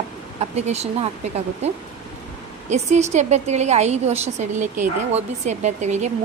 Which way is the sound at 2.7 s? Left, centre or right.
Right.